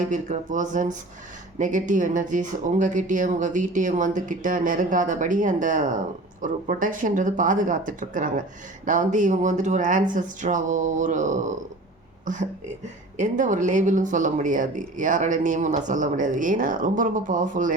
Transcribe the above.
இருக்கிற persons, negative energies உங்ககிட்டயும் உங்கள் வீட்டையும் வந்து கிட்ட நெருங்காதபடி அந்த ஒரு ப்ரொடெக்ஷன்றது பாதுகாத்துட்ருக்குறாங்க. நான் வந்து இவங்க வந்துட்டு ஒரு ஆன்செஸ்ட்ராவோ ஒரு எந்த ஒரு லேபிளும் சொல்ல முடியாது, யாரோட நேமும் நான் சொல்ல முடியாது. ஏன்னா ரொம்ப ரொம்ப பவர்ஃபுல்.